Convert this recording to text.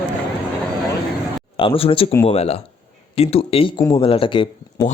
আমরা শুনেছি কুম্ভ মেলা, কিন্তু এই কুম্ভ মেলাটাকে।